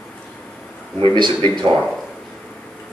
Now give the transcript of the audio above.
And we miss it big time.